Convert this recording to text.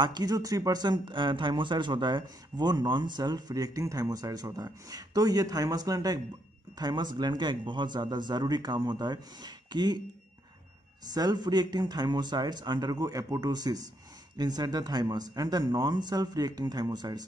बाकी जो 3% थाइमोसाइट्स होता है वो non self reacting thymocytes होता है। तो ये थाइमस ग्लैंड का एक बहुत ज़्यादा ज़रूरी काम होता है कि self reacting thymocytes undergo apoptosis inside the thymus and the non self reacting thymocytes।